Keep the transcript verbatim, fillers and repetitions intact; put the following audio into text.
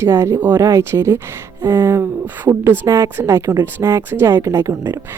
ഓരോ ആഴ്ചയിൽ food snacks ഉണ്ടാക്കി കൊണ്ടുവരും, സ്നാക്സും ചായയൊക്കെ ഉണ്ടാക്കി കൊണ്ടുവരും.